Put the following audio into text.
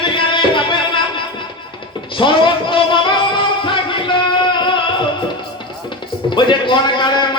বাপের নাম সর্বত্র বাবার নাম থাকিল। ওই যে কোন গালে।